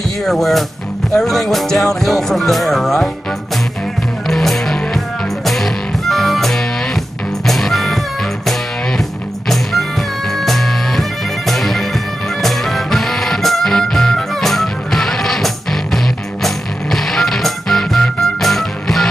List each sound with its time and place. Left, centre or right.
0.2 s speech: centre
4.3 s music: centre
9.5 s music: centre